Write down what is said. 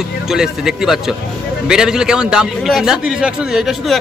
চলে এসছে, দেখতে পাচ্ছ। বেটা পিসগুলো কেমন দাম মিথুনদা? 130, 100, এটা শুধু।